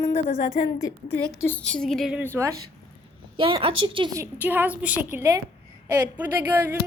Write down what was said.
Yanında da zaten direkt düz çizgilerimiz var. Yani açıkça cihaz bu şekilde. Evet, burada gördüğünüz